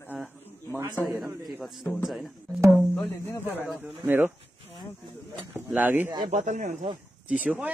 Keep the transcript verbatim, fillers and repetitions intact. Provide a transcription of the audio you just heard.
मन छ, हेरौँ के कस्तो हुन्छ होइन। मेरो लागि चिसो।